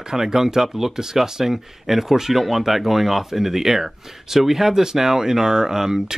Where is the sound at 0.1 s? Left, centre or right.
Centre.